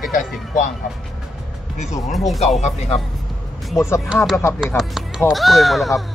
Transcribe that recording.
กระจายเสียงกว้างครับ ในส่วนของลำโพงเก่าครับนี่ครับ หมดสภาพแล้วครับนี่ครับขอบเปื่อยหมดแล้วครับ